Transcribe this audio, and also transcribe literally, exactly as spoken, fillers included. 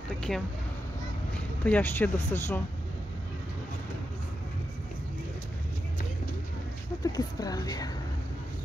Таке. То я ще досижу. Ось такі справи.